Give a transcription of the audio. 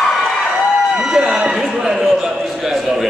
You guys, here's what I know about these guys already.